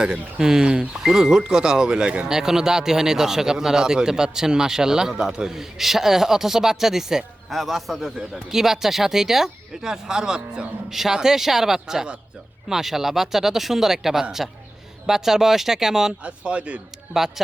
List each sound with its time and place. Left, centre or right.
0.3 s speech: centre
16.2 s a man's voice: right
17.2 s speech: centre